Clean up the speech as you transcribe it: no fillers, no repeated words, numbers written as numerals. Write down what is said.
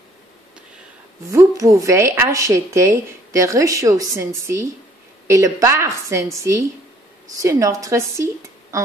Vous pouvez acheter des réchauds Scentsy et le bar Scentsy sur notre site.